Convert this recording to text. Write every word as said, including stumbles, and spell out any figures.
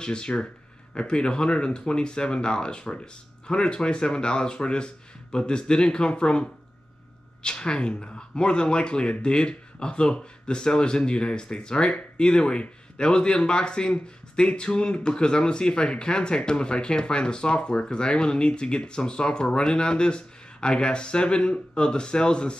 Here. I paid a hundred and twenty-seven dollars for this. hundred twenty-seven dollars for this, but this didn't come from China. More than likely it did, although the seller's in the United States. All right, either way, that was the unboxing. Stay tuned because I'm gonna see if I can contact them if I can't find the software, 'cause I'm gonna need to get some software running on this. I got seven of the cells and